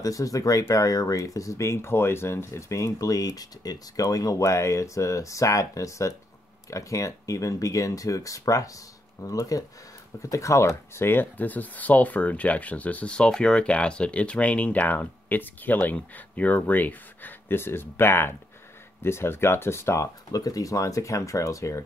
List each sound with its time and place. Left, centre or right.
0.0 s speech: left
20.2 s speech: left